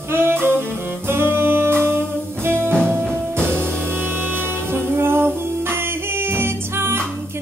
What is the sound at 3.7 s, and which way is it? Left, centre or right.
Music, right.